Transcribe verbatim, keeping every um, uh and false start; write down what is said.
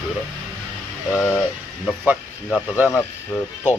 Tyre. Në fakt, nga të dhënat tona.